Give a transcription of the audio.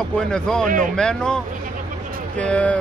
Που είναι εδώ ενωμένο και.